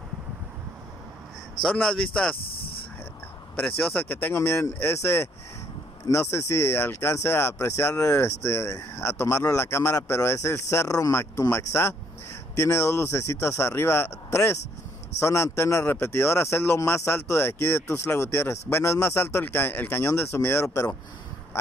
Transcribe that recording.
Son unas vistas preciosas que tengo. Miren, ese, no sé si alcance a apreciar, a tomarlo en la cámara, pero es el Cerro Mactumatzá. Tiene dos lucecitas arriba, tres. Son antenas repetidoras, es lo más alto de aquí de Tuxtla Gutiérrez. Bueno, es más alto el cañón del Sumidero, pero